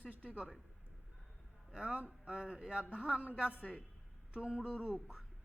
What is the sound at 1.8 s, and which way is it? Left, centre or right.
Speech, right.